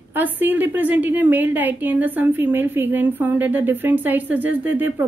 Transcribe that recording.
A seal representing a male deity and some female figurine found at the different sites suggest that they